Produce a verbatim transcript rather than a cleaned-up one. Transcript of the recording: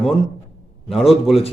যেমন নারদ বলেছিলেন।